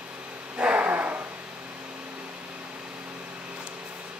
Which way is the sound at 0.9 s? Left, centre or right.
Right.